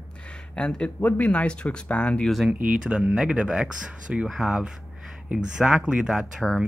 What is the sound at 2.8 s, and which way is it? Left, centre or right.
Speech, centre.